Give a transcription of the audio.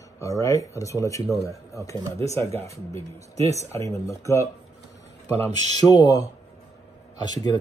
All right? I just want to let you know that. Okay, now this I got from Big Use. This I didn't even look up, but I'm sure I should get a